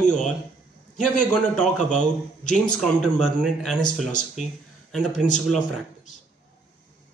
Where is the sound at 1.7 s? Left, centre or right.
Left.